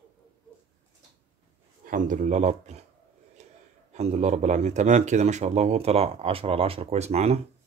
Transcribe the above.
الحمد لله رب، الحمد لله رب العالمين. تمام كده ما شاء الله، هو طلع 10 على 10 كويس معانا.